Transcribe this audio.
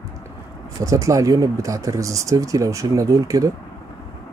فتطلع ال unit بتاعت ال resistivity لو شلنا دول كده.